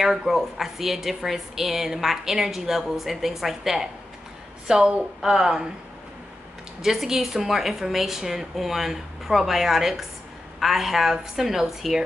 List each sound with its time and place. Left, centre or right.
0.0 s a woman's voice: centre
6.8 s a woman's voice: centre